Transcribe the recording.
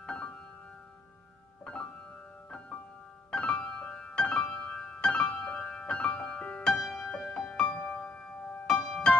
(no speech)